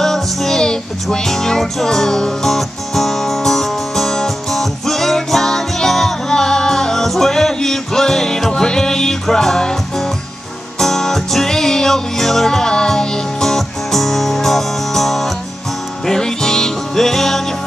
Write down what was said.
Stick between your toes. Over time you analyze where you played and where you cried. The day on the other night, buried deep within your.